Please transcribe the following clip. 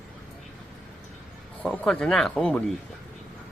ของโฆษณาของบ่ดี